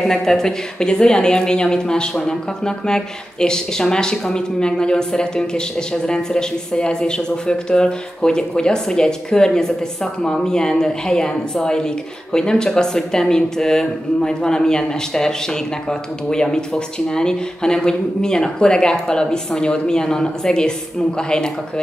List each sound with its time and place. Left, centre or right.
0.0 s a woman's voice: centre